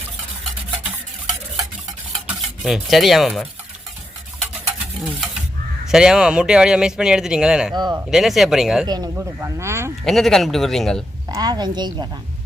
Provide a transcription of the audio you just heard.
ம், சரி ஆமாம்மா. சரி ஆமாம்மா, முட்டையை வடிவா மிக்ஸ் பண்ணி எடுத்துட்டீங்களா என்ன? ஓ. இது என்ன செய்ய போகிறீங்க? எனக்கு கொடுப்போம்மா. என்னத்துக்கு அனுப்பிட்டு விடுறீங்க? சாதம் செய்கிறேன்.